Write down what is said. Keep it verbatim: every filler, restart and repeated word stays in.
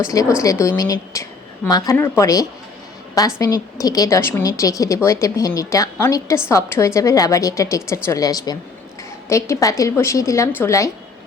কষলে কষলে দুই মিনিট মাখানোর পরে পাঁচ মিনিট থেকে দশ মিনিট রেখে দেবো। এতে ভেন্ডিটা অনেকটা সফট হয়ে যাবে, রাবারি একটা টেক্সচার চলে আসবে। তো একটি পাতিল বসিয়ে দিলাম চুলায়।